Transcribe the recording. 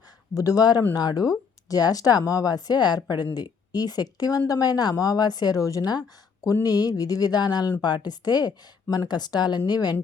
బుధవారం నాడు జ్యేష్ఠ అమావాస్య ఏర్పడింది. ఈ శక్తివంతమైన అమావాస్య రోజున కొన్ని విధి విధానాలను పాటిస్తే మన కష్టాలన్నీ.